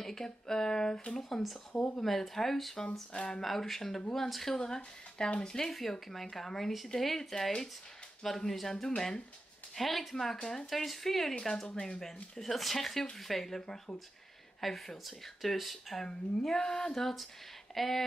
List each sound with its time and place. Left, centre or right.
0.0 s speech: centre
2.0 s speech: centre
2.7 s speech: centre
3.4 s speech: centre
5.7 s speech: centre
16.1 s speech: centre